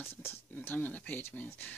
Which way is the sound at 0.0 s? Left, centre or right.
Left.